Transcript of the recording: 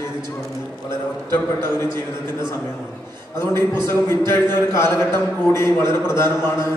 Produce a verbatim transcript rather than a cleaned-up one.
കൊണ്ട് വളരെ ഒറ്റപ്പെട്ട ഒരു ജീവിതത്തിന്റെ സമയമാണ്. അതുകൊണ്ട് ഈ പുസ്തകം വിറ്റഴിഞ്ഞ ഒരു കാലഘട്ടം കൂടി വളരെ പ്രധാനമാണ്.